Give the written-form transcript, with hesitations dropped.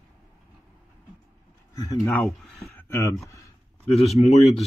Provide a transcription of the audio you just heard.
Nou, dit is mooi om te